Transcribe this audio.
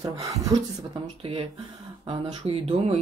Портятся, потому что я их ношу и дома.